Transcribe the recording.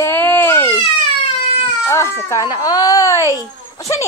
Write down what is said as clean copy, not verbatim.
Hey! Oh, saka na, oy! Unsa ni?